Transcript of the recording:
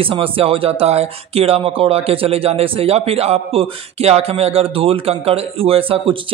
समस्या हो जाता है कीड़ा मकोड़ा के चले जाने से, या फिर आप के आँख में अगर धूल कंकड़ वैसा कुछ।